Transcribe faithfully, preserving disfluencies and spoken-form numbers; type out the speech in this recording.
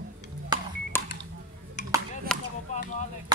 Γέδες από πάνω, Άλεξ.